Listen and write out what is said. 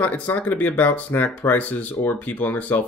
It's not going to be about snack prices or people on their cell